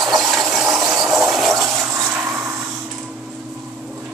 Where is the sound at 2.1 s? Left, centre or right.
Centre.